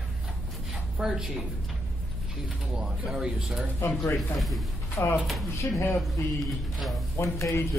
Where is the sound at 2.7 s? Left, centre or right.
Centre.